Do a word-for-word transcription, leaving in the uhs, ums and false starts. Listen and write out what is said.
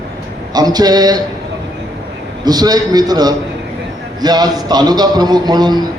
आमचे दुसरे एक मित्र जे आज तालुका प्रमुख म्हणून.